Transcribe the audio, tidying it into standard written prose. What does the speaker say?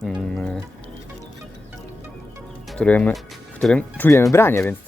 W którym czujemy branie, więc.